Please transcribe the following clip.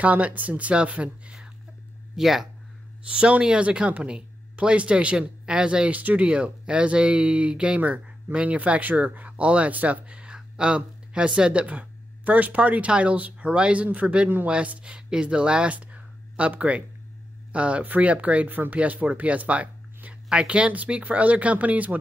comments and stuff, and yeah, Sony as a company, PlayStation as a studio, as a gamer, manufacturer, all that stuff, has said that first party titles, Horizon Forbidden West is the last upgrade, free upgrade from PS4 to PS5. I can't speak for other companies. We'll